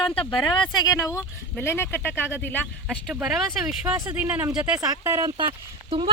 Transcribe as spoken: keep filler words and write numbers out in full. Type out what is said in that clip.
ಅಂತ ಭರವಸೆಗೆ ನಾವು ಬೆಲೆನೇ ಕಟ್ಟೋಕ್ಕಾಗೋದಿಲ್ಲ. ಅಷ್ಟು ಭರವಸೆ ವಿಶ್ವಾಸದಿಂದ ನಮ್ಮ ಜೊತೆ ಸಾಕ್ತಾ ಇರೋಂಥ ತುಂಬ.